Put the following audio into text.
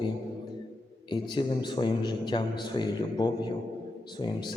І цілим своїм життям, своєю любов'ю, своїм